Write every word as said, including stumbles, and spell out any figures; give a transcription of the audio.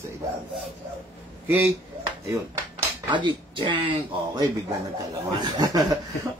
Sa ilalim. Okay? Ayun. Magic. Cheng! Okay, bigla nagkalaman.